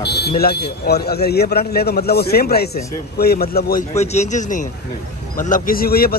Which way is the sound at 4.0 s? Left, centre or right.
Left.